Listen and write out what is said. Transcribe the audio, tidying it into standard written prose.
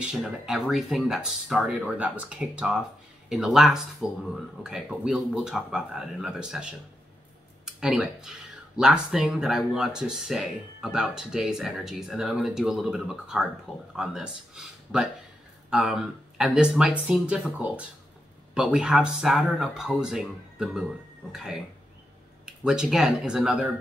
Of everything that started or that was kicked off in the last full moon, okay? But we'll talk about that in another session. Anyway, last thing that I want to say about today's energies, and then I'm going to do a little bit of a card pull on this, but, and this might seem difficult, but we have Saturn opposing the moon, okay? Which again is another